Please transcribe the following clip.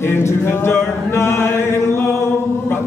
Into the dark night alone.